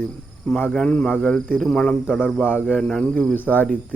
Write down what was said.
மகன் மகள் திருமணம் தொடர்பாக நன்கு விசாரித்து.